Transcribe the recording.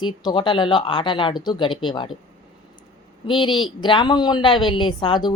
తోటలలో ఆటలాడుతూ గడిపేవాడు. వీరి గ్రామం గుండా వెళ్ళే సాధువు.